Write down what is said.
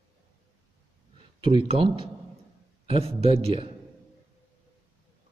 Trójkąt FBG.